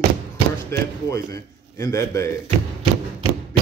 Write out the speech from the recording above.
Crush that poison in that bag.